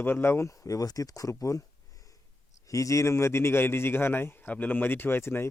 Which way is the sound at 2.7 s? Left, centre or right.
Left.